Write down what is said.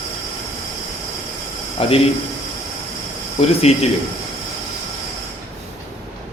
അതിൽ ഒരു സീറ്റിൽ.